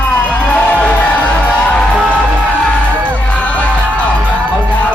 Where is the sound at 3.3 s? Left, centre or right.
Left.